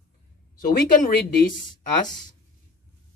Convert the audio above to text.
So we can read this as